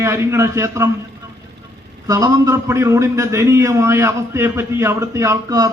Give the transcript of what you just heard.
അരിങ്ങട ക്ഷേത്രം തളവന്ത്രപ്പടി റോഡിന്റെ ദയനീയമായ അവസ്ഥയെപ്പറ്റി അവിടുത്തെ ആൾക്കാർ